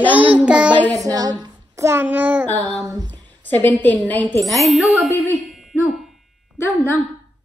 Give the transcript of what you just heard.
Kailangan mo magbayad ng 17.99. No, baby. No. Down lang.